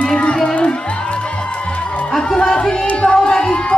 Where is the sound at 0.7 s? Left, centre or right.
Left.